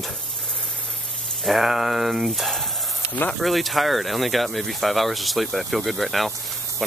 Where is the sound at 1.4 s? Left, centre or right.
Centre.